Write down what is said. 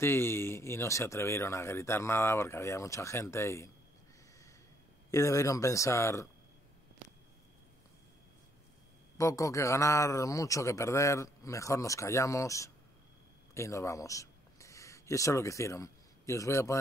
Y no se atrevieron a gritar nada porque había mucha gente y debieron pensar: poco que ganar, mucho que perder, mejor nos callamos y nos vamos. Y eso es lo que hicieron. Y os voy a poner